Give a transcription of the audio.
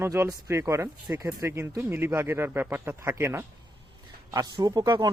জল স্প্রে করেন সেক্ষেত্রে কিন্তু মিলিবাগের আর ব্যাপারটা থাকে না। আর শুয়োপোকা।